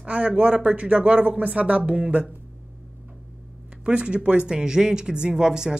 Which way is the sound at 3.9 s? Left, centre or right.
Right.